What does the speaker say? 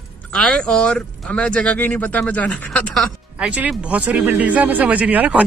आए और हमें जगह का ही नहीं पता हमें जाना कहाँ था। एक्चुअली बहुत सारी बिल्डिंग्स है, हमें समझ ही नहीं आ रहा कौन।